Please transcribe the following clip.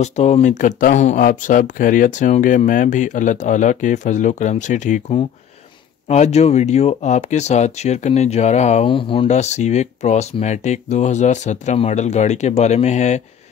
दोस्तों, उम्मीद करता हूँ आप सब खैरियत से होंगे। मैं भी अल्लाह ताला के फ़ज़ल करम से ठीक हूँ। आज जो वीडियो आपके साथ शेयर करने जा रहा हूँ, होंडा सिविक प्रॉसमेटिक 2017 मॉडल गाड़ी के बारे में है।